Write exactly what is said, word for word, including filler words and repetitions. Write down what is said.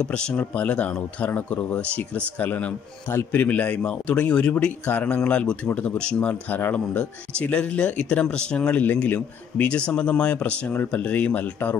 പ്രശ്നങ്ങൾ പലതാണ്. ഉദ്ധാരണക്കുറവ്, ശീഘ്രസ്ഖലനം, താല്പര്യമില്ലായ്മ തുടങ്ങി ഒരുപിടി കാരണങ്ങളാൽ ബുദ്ധിമുട്ടുന്ന പുരുഷന്മാർ ധാരാളമുണ്ട്. ചിലരിൽ ഇത്തരം പ്രശ്നങ്ങളില്ലെങ്കിലും ബീജസംബന്ധമായ പ്രശ്നങ്ങൾ പലരെയും അലട്ടാറുണ്ട്.